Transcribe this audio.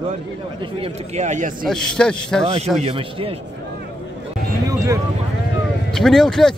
واحدة شوية متكيه يا سيدي. الشتا الشتا. شوية ما شتيش. 38.